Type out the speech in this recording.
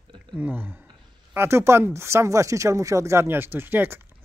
No. A tu pan, sam właściciel musi odgarniać tu śnieg.